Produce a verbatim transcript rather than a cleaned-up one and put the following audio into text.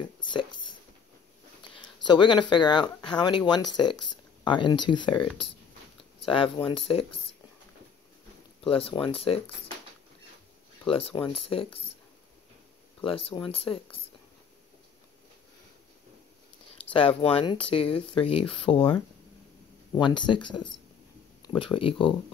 Six. So we're gonna figure out how many one six are in two thirds. So I have one six plus one six plus one six plus one six. So I have one, two, three, four, one sixes, which will equal